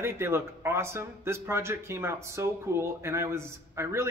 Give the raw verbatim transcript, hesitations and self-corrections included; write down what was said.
I think they look awesome. This project came out so cool, and I was, I really